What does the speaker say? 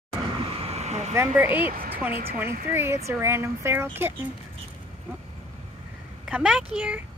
November 8th, 2023. It's a random feral kitten. Come back here.